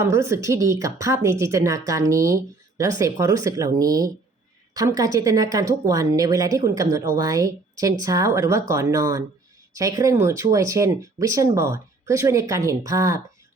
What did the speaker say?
ความรู้สึกที่ดีกับภาพในจินตนาการนี้ แล้วเสพความรู้สึกเหล่านี้ ทำการจินตนาการทุกวันในเวลาที่คุณกำหนดเอาไว้ เช่นเช้าหรือว่าก่อนนอน ใช้เครื่องมือช่วยเช่น Vision Board เพื่อช่วยในการเห็นภาพ